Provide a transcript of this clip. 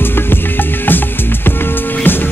(no speech)